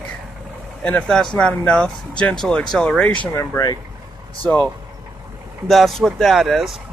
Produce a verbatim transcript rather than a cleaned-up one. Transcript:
And if that's not enough, gentle acceleration and brake. So that's what that is.